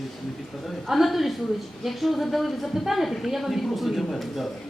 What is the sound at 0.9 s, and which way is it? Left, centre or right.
A woman's voice, centre.